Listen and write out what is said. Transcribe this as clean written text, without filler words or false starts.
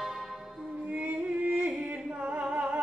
Nina.